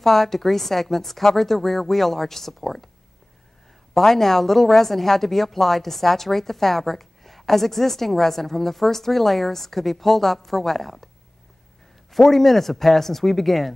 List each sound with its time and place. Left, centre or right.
0.0 s a woman's voice: centre
3.9 s a woman's voice: centre
12.2 s a woman's voice: centre